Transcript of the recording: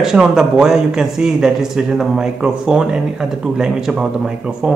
On the Boya, you can see that it's written the microphone and other two language about the microphone.